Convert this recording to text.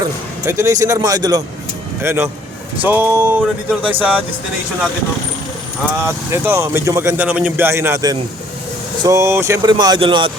Ito na yung Sinar, mga idol, oh. Ayan, oh. So, nandito na tayo sa destination natin, oh. At ito, medyo maganda naman yung biyahe natin. So, syempre mga idol, no, at